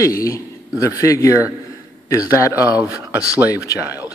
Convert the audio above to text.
The figure is that of a slave child.